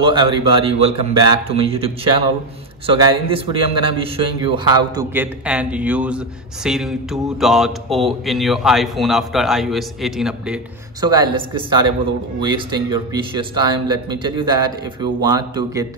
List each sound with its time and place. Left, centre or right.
0.0 s a man's voice: centre